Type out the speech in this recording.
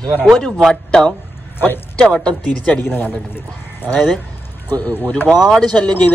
ഒരു വട്ടം, ഒറ്റ വട്ടം തിരിച്ചടിക്കുന്ന കണ്ടിട്ടുണ്ട്. അതായത് ഒരുപാട് ശല്യം ചെയ്ത്.